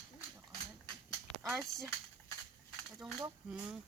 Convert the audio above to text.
아, 진짜. 이 정도?